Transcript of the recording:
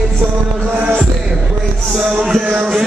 On the line, break some down.